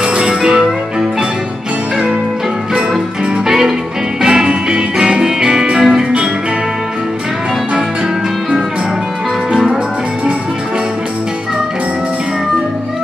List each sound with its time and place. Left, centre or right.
0.0 s music: right
3.4 s music: centre
4.2 s music: right
9.5 s music: centre